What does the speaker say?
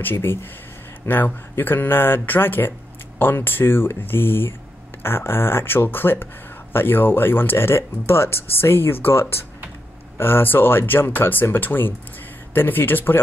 RGB. Now you can drag it onto the actual clip that you want to edit, but say you've got sort of like jump cuts in between, then if you just put it